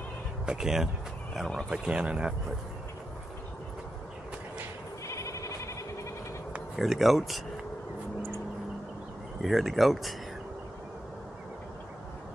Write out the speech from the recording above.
If I can. I don't know if I can or not, but hear the goats? You hear the goats?